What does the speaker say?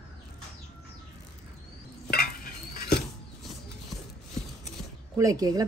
குழைக்கல.